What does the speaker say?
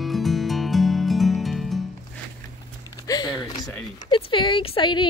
Very exciting. It's very exciting.